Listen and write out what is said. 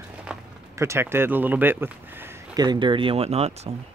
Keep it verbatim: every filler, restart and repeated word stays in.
Protect it a little bit with getting dirty and whatnot. So.